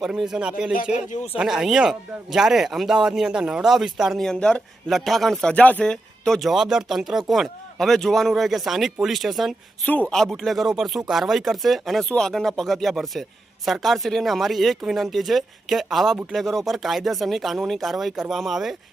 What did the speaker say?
Permission આપેલી છે અને અહીંયા જ્યારે અમદાવાદની અંદર નરોડા વિસ્તારની અંદર લઠ્ઠાકાંડ સજાશે તો જવાબદાર તંત્ર કોણ? હવે જોવાનું રહે કે સ્થાનિક પોલીસ સ્ટેશન શું આ બુટલેગરો પર શું કાર્યવાહી કરશે અને શું આગળના પગથિયા ભરશે. સરકારશ્રીને અમારી એક વિનંતી છે કે આવા બુટલેગરો પર કાયદેસરની કાનૂની કાર્યવાહી કરવામાં આવે.